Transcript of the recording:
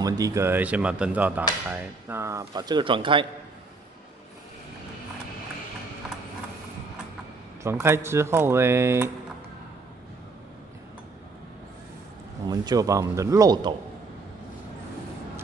我们第一个先把灯罩打开，那把这个转开，转开之后呢，我们就把我们的漏斗。